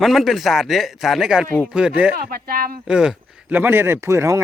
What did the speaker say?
มันเป็นศาสตร์เด้ ศาสตร์ในการปลูกพืชเด้ ก็ประจำ เออ แล้วมันเฮ็ดให้พืชเฮา